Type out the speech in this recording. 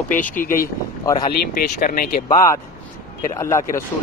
पेश की गई और हलीम पेश करने के बाद फिर अल्लाह के रसूल।